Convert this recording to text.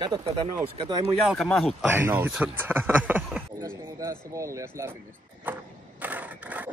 Kato tätä nous. Kato, ei mun jalka mahu tähän nousuun. Pitäisikö mun tehdä se volli ja läpimistä?